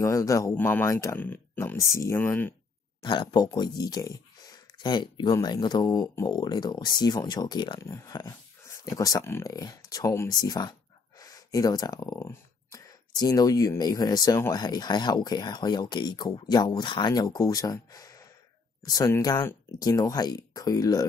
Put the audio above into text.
我度都係好掹掹緊，臨時咁樣係啦，搏個耳技，即係如果唔係應該都冇呢度私房錯技能嘅，係啊，一個失誤嚟嘅，錯誤示範。呢度就見到完美佢嘅傷害係喺後期係可以有幾高，又坦又高傷，瞬間見到係佢兩。